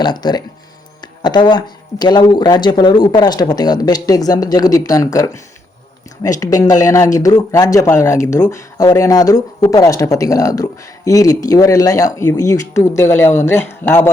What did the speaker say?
ಆಗ್ತಾರೆ. ಅಥವಾ ಕೆಲವು ರಾಜ್ಯಪಾಲರು ಉಪರಾಷ್ಟ್ರಪತಿಗಳಾದರು. Best example Jagdeep Dhankhar. West Bengal ಏನಾಗಿದ್ದರು? ರಾಜ್ಯಪಾಲರಾಗಿದ್ದರು. ಅವರೇನಾದರೂ ಉಪರಾಷ್ಟ್ರಪತಿಗಳಾದರು. ಈ ರೀತಿ ಇವರೆಲ್ಲ ಈ ಇಷ್ಟು ಹುದ್ದೆಗಳು ಯಾವುದಂದರೆ ಲಾಭ.